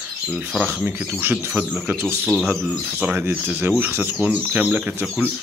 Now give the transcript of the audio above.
الفراخ من كتوجد كتوصل لهاد الفترة هذه التزاوج خصها تكون كاملة كتاكل.